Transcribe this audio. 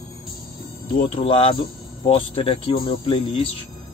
Do outro lado, posso ter aqui o meu playlist.